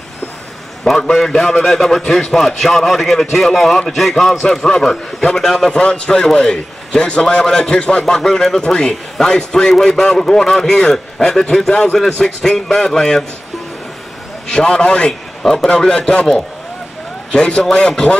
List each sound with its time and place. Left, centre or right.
0.8 s a man's voice: centre
5.8 s a man's voice: left
14.5 s a man's voice: centre
15.4 s a man's voice: centre
17.3 s a man's voice: centre